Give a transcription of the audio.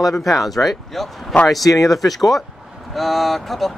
11 pounds, right? Yep. All right, see any other fish caught? A couple.